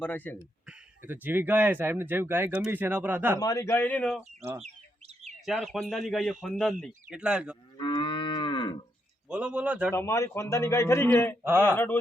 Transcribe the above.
હશે. એ તો જેવી ગાય સાહેબ ને જેવી ગાય ગમી છે એના પર આધાર. તમારી ગાય રહી ને, ચાર ખોંદાની ગાય છે, ખોંદાની. કેટલા? બોલો બોલો ઝડપ. તમારી ખોંદાની ગાય ખરી કે? હા. એના ડોઝ.